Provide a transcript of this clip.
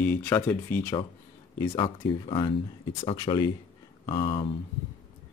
The chatted feature is active and it's actually